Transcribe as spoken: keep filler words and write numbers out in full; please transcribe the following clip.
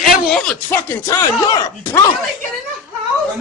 All the fucking time. You're a punk. Really get in the house.